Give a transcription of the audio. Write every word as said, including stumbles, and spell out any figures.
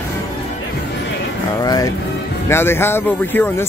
All right. Now they have over here on this